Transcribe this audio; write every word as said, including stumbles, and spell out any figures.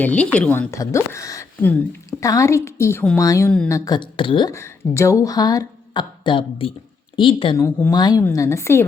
ಇರುವಂಥದ್ದು. ತಾರಿಖ್ ಇ ಹುಮಾಯೂನ್ನ ಕರ್ತೃ ಜೌಹಾರ್ ಅಬ್ದಾಲಿ. ಈತನು ಹುಮಾಯೂನನ ಸೇವಕ.